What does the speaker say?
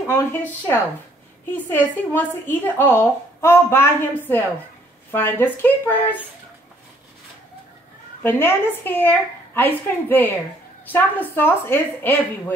On his shelf. He says he wants to eat it all, all by himself. Finders keepers. Bananas here, ice cream there. Chocolate sauce is everywhere.